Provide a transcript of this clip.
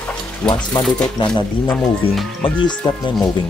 Once ma-detect na na di na moving, mag stop na yung moving.